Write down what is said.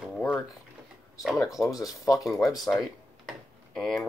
Work. So I'm going to close this fucking website, and